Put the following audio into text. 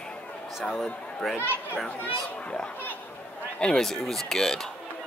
Salad, bread, brownies. Yeah. Anyways, it was good.